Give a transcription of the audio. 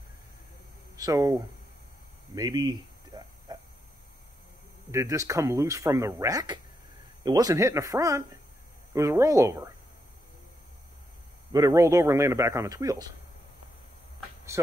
So maybe, did this come loose from the wreck? It wasn't hitting the front. It was a rollover. But it rolled over and landed back on its wheels.